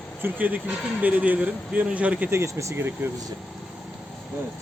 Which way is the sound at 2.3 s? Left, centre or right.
Right.